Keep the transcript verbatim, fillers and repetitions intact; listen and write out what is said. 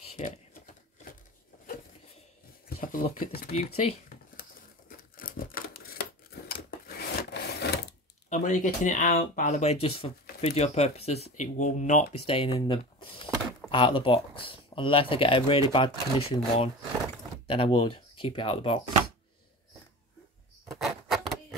Okay. Let's have a look at this beauty. I'm only getting it out, by the way, just for video purposes. It will not be staying in the out of the box. Unless I get a really bad condition one, then I would keep it out of the box.